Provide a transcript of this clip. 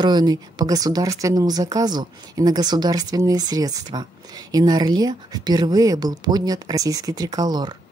Построенный по государственному заказу и на государственные средства. И на Орле впервые был поднят российский триколор.